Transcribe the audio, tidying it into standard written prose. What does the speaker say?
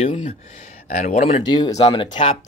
And what I'm going to do is I'm going to tap